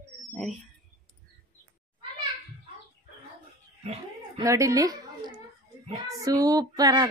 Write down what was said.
ನೋಡಿ, ನೋಡಿಲ್ಲಿ ಸೂಪರ್.